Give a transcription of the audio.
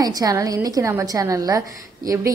My channel. இன்றைக்கி நம்ம சேனலில் எப்படி